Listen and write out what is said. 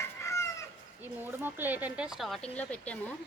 ఈ మూడు మొక్కలు ఏంటంటే స్టార్టింగ్లో పెట్టాము.